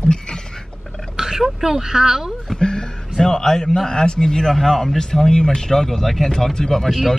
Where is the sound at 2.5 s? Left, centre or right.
Centre.